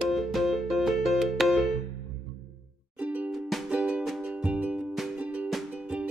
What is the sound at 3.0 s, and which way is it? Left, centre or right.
Music, right.